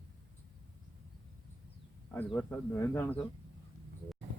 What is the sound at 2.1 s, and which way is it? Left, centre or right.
Speech, centre.